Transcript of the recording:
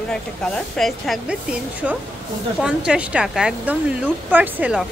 একটা colour, price থাকবে 350 টাকা, একদম লুটপাট সেল।